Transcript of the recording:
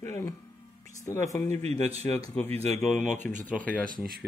Wiem, przez telefon nie widać, ja tylko widzę gołym okiem, że trochę jaśniej świeci.